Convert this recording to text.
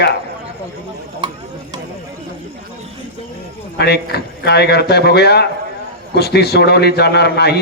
आणि काय घडतंय बघूया. कुस्ती सोडवली जाणार नाही.